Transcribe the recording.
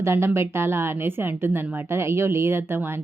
దండం పెట్టాలా అనేసి అంటుందన్నమాట. అయ్యో లేదత్తమ్మ అని.